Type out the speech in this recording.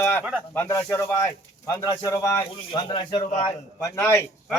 1500 रुपये, 1500 रुपये, 1500 रुपये, पण नाही.